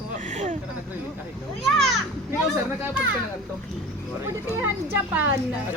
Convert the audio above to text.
Kana nag-really, ay, ikaw. Ikaw, sir, nakaupod ka na ngadto? Upod ito han Japan.